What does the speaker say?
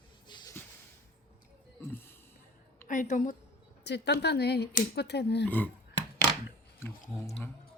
아니, 너무 단단해, 이 끝에는. 그래?